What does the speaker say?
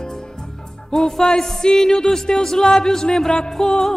O fascínio dos teus lábios lembra a cor.